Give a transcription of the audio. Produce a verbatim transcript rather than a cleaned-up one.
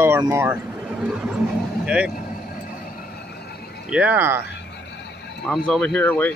Or more. Okay. Yeah. Mom's over here waiting.